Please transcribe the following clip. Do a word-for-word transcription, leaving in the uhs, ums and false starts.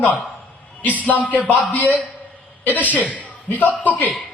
নয়। ইসলামকে বাদ দিয়ে এদেশের নৃতত্ত্বকে।